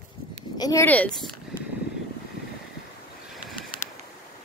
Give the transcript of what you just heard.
And here it is.